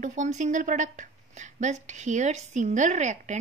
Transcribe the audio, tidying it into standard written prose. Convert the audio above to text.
To form single product, but here single reactant.